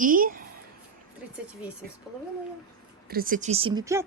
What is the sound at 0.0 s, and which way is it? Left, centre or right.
Speech, centre.